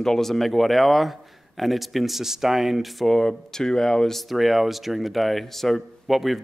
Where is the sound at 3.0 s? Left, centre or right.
Centre.